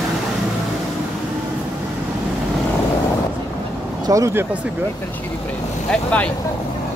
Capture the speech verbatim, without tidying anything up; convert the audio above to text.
Ciao Rudy, è possibile? Mentre ci riprendo. Eh, vai!